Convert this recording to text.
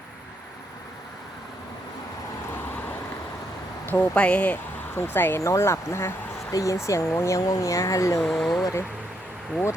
โทรไปสงสัยนอนหลับนะคะ ได้ยินเสียงงัวเงียงัวเงียฮัลโหล ดิ โอ้